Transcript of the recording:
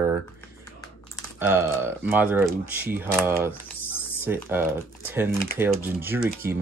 Madara Uchiha 10-tailed Jinchuriki.